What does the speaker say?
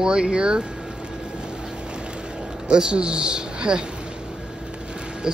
Right here. This is